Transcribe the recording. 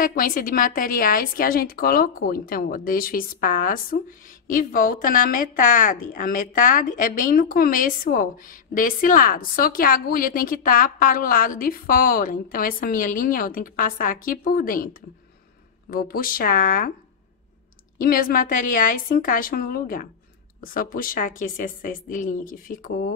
Sequência de materiais que a gente colocou. Então, ó, deixa o espaço e volta na metade. A metade é bem no começo, ó, desse lado. Só que a agulha tem que estar para o lado de fora. Então, essa minha linha, ó, tem que passar aqui por dentro. Vou puxar e meus materiais se encaixam no lugar. Vou só puxar aqui esse excesso de linha que ficou.